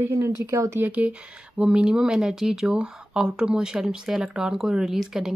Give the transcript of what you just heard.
Energy क्या होती है कि वो मिनिमम एनर्जी जो outer most shell से इलेक्ट्रॉन को रिलीज़ करने।